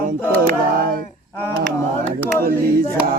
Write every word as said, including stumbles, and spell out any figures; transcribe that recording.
অন্তরায় আমার কলিজা।